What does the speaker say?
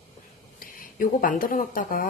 요거 만들어 놨다가